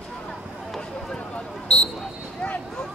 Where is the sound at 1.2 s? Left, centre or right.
Left.